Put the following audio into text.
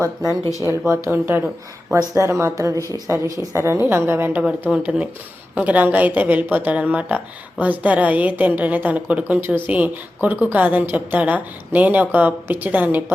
పోతున్నాను రిషి వెళ్ళిపోతూ ఉంటాడు. వసుధార మాత్రం రిషి సార్ రిషి సార్ అని రంగా వెంటబడుతూ ఉంటుంది. ఇంక రంగా అయితే వెళ్ళిపోతాడనమాట. వసుధార ఏ తండ్రిని తన కొడుకుని చూసి కొడుకు కాదని చెప్తాడా? నేనే ఒక పిచ్చిదాన్ని.